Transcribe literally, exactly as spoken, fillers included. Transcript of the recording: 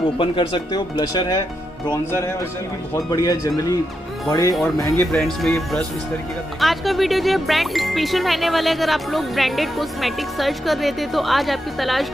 Open कर सकते हो। ब्लशर है, ब्रॉन्जर है और इसकी भी बहुत बढ़िया है। जनरली बड़े और महंगे ब्रांड्स में ये ब्रश इस तरीके का। आज का वीडियो जो है ब्रांड स्पेशल रहने वाला है। अगर आप लोग branded cosmetic search कर रहे थे तो आज आपकी तलाश।